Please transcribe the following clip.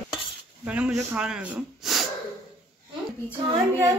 पहले मुझे खा लेने दो। पीछे।